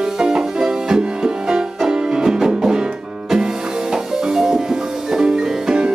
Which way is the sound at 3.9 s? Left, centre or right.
Centre.